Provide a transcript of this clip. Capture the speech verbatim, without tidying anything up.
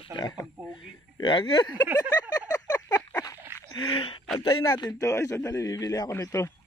Talaga pag pogi. Kaya antayin natin to. Ay, sandali, bibili ako nito.